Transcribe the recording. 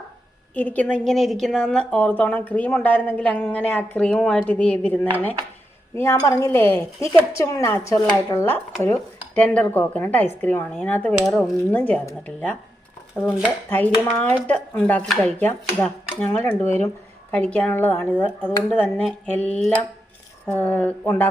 ഇരിക്കുന്ന ഇങ്ങനെ ഇരിക്കുന്നതെന്ന് ഓർത്തോണം. ക്രീം ഉണ്ടായിരുന്നെങ്കിൽ അങ്ങനെ ആ ക്രീമുമായിട്ട് ഇത് ചെയ്തിരുന്നേനെ. ഇനി ഞാൻ പറഞ്ഞില്ലേ, തികച്ചും നാച്ചുറലായിട്ടുള്ള ഒരു ടെൻഡർ കോക്കനട്ട് ഐസ്ക്രീമാണ്. ഇതിനകത്ത് വേറെ ഒന്നും ചേർന്നിട്ടില്ല. അതുകൊണ്ട് ധൈര്യമായിട്ട് ഉണ്ടാക്കി കഴിക്കാം. ഇതാ ഞങ്ങൾ രണ്ടുപേരും കഴിക്കാനുള്ളതാണിത്. അതുകൊണ്ട് തന്നെ എല്ലാം.